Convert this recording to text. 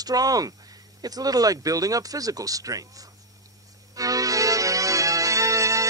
Strong. It's a little like building up physical strength.